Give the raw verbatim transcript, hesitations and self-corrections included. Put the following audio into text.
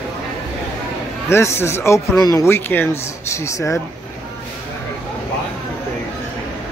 This is open on the weekends, she said.